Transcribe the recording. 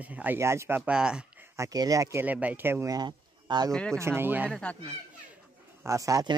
अयाज पापा अकेले अकेले बैठे हुए हैं, आगे कुछ नहीं है। साथ में। और साथ में।